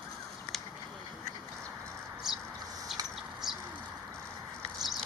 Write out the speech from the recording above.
(no speech)